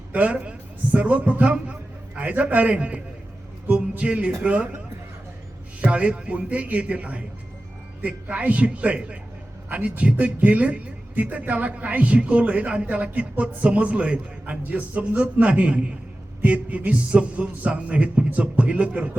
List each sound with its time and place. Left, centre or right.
0.1 s a man's voice: right
5.8 s speech: centre